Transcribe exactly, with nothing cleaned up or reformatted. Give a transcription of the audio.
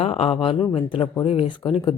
ఆవాలు, మెంతుల పొడి వేసుకొని.